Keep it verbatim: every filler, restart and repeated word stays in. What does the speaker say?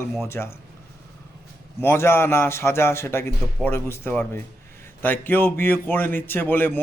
মজা। মজা না সাজা সেটা কিন্তু পরে বুঝতে পারবে। তাই কেউ বিয়ে করে নিচ্ছে বলে।